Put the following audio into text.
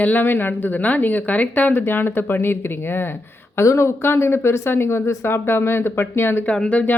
எல்லாமே நடந்ததுன்னா நீங்கள் கரெக்டாக அந்த தியானத்தை பண்ணியிருக்கிறீங்க. அது ஒன்று உட்காந்துக்கின்னு பெருசாக நீங்கள் வந்து சாப்பிடாம இந்த பட்னியாக இருந்துக்கிட்டு அந்த தியானம்.